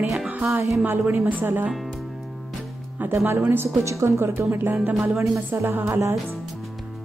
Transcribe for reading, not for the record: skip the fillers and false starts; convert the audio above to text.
आणि हा आहे मालवणी मसाला. आता मालवणी सुकं चिकन करतो म्हटल्यानंतर मालवणी मसाला हा आलाच.